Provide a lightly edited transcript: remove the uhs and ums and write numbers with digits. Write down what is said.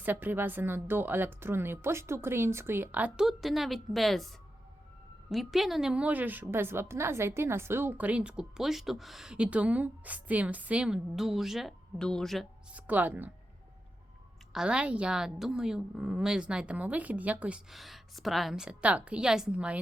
Все прив'язано до електронної пошти української, а тут ти навіть без VPN не можеш без вапна зайти на свою українську пошту, і тому з цим всім дуже-дуже складно. Але я думаю, ми знайдемо вихід, якось справимося. Так, я знімаю.